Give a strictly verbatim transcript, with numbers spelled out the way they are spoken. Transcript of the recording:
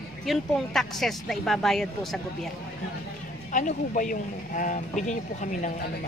Yun pong taxes na ibabayad po sa gobyerno. Ano ho ba yung, um, bigyan niyo po kami ng ano.